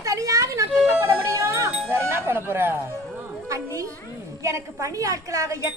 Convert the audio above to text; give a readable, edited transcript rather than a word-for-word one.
தனியாக நான் துன்பப்பட முடியும்? வேற என்ன பண்ண போற? அண்ணி, எனக்கு பணியாட்களாக.